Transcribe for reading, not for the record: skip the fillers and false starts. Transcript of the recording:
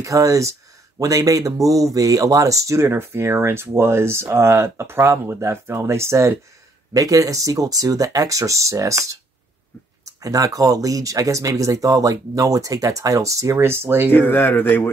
Because when they made the movie, a lot of studio interference was a problem with that film. They said, make it a sequel to The Exorcist and not call it Legion. I guess maybe because they thought, like, no one would take that title seriously. Either that or they